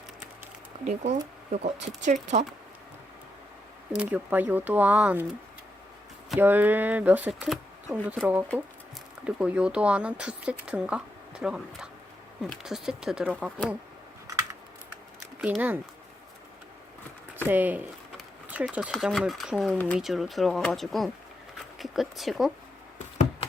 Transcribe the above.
그리고 요거 제 출처 윤기 오빠 요도안 열 몇 세트 정도 들어가고, 그리고 요도안은 2세트인가 들어갑니다. 2세트 들어가고, 여기는 제 출처 제작물품 위주로 들어가가지고 이렇게 끝이고.